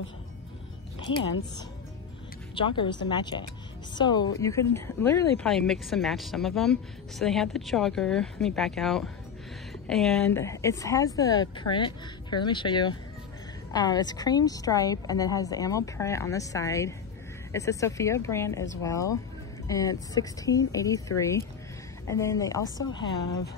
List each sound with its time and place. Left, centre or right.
2.5 s a woman's voice: centre
22.8 s speech: left